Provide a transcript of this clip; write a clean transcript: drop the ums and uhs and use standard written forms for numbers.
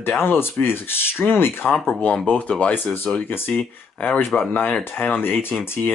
Download speed is extremely comparable on both devices. So you can see I average about 9 or 10 on the AT&T.